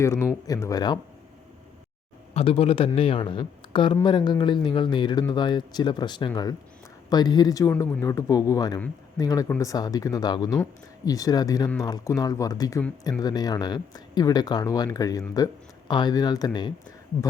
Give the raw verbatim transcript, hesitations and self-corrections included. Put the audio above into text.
ചേർന്നു എന്ന് വരാം. അതുപോലെ തന്നെയാണ് കർമ്മരംഗങ്ങളിൽ നിങ്ങൾ നേരിടുന്നതായ ചില പ്രശ്നങ്ങൾ പരിഹരിച്ചുകൊണ്ട് മുന്നോട്ട് പോകുവാനും നിങ്ങളെക്കൊണ്ട് സാധിക്കുന്നതാകുന്നു. ഈശ്വരാധീനം നാൾക്കുനാൾ വർദ്ധിക്കും എന്ന് തന്നെയാണ് ഇവിടെ കാണുവാൻ കഴിയുന്നത്. ആയതിനാൽ തന്നെ.